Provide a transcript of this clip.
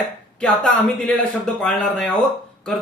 की आता आम्ही दिलेला शब्द पाळणार नाही आहोत.